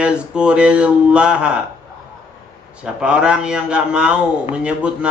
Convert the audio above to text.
Yazkurillaha, siapa orang yang enggak mau menyebut